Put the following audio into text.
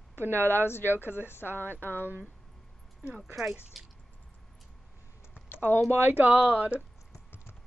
But no, that was a joke because I saw it, oh Christ. Oh my god.